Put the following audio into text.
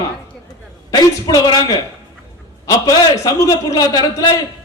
Tiles போட வராங்க. அப்ப சமூக பொருளாதாரத்துல.